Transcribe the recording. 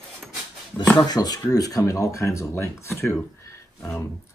The structural screws come in all kinds of lengths too.